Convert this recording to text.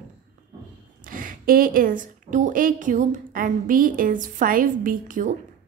A is 2a cube and B is 5b cube.